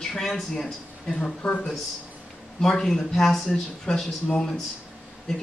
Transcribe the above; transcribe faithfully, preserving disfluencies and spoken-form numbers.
Transient in her purpose, marking the passage of precious moments. It